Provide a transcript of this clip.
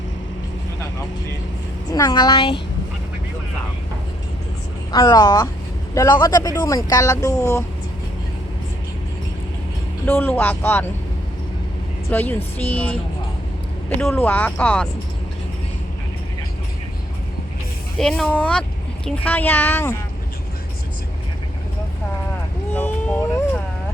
ดูหนังน้องพรุ่งนี้ หนังอะไร อ๋อเหรอ เดี๋ยวเราก็จะไปดูเหมือนกันเราดู ดูหลัวก่อน หลัวหยุนซี ไปดูหลัวก่อน เจโนตกินข้าวยัง แล้วค่ะเราโคนะคะ